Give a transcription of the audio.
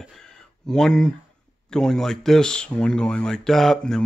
One going like this, one going like that, and then